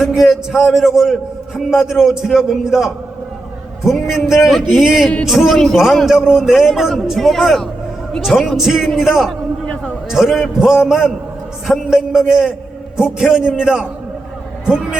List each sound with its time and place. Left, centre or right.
0.0 s a man's voice: centre
6.1 s a man's voice: centre